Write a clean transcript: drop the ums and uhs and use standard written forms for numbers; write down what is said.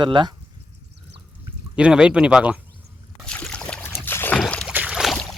தெரியல, இருங்க வெயிட் பண்ணி பார்க்கலாம்.